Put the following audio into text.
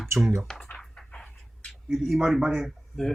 집중력. 이 말이 맞아요? 네.